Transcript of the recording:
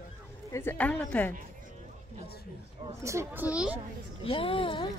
It's an elephant. Kitty? Yeah.